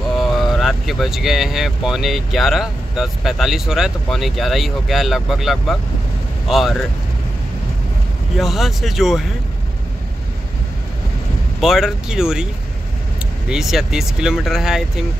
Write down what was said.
और रात के बज गए हैं 10:45, 10:45 हो रहा है तो 10:45 ही हो गया है लगभग लगभग। और यहाँ से जो है बॉर्डर की दूरी 20 या 30 किलोमीटर है I think.